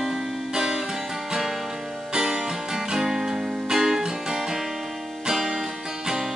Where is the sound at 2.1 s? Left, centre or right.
Right.